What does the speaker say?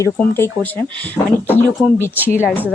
এরকমটাই করছিলাম, মানে কীরকম বিচ্ছিরি লাগছে।